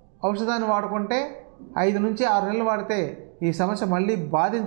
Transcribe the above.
ఔషధాన్ని వాడుకుంటే 5 నుంచి 6 నెలలు వాడితే ఈ సమస్య మళ్ళీ బాధించ.